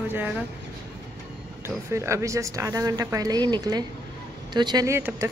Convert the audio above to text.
हो जाएगा। तो फिर अभी जस्ट आधा घंटा पहले ही निकले। तो चलिए तब तक।